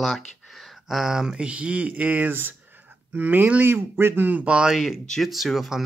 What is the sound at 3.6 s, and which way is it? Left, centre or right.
Speech, right.